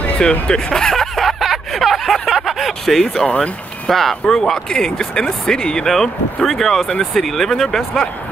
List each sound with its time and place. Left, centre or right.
0.2 s speech: centre
0.9 s a sound: centre
3.3 s speech: left
3.9 s speech: centre
5.9 s speech: centre